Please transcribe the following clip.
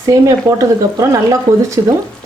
சேமியா போட்டதுக்கப்புறம் நல்லா கொதிச்சதும்.